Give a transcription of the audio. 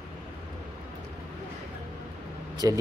चलिए।